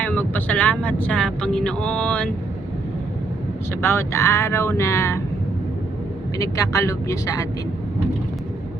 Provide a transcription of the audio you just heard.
Magpasalamat sa Panginoon sa bawat araw na pinagkakalob niya sa atin.